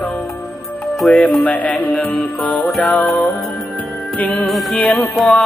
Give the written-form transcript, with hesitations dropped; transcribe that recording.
Quê mẹ ngừng khổ đau, chinh chiến qua.